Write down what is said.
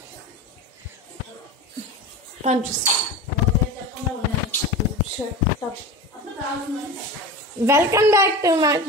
Punches. Welcome back to my.